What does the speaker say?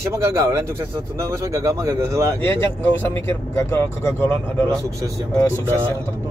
Siapa gagal kan sukses tertunda, geus gagal mah gagal heula gitu. Iya, nggak usah mikir gagal, kegagalan adalah sukses yang tertunda. Sukses yang tertunda.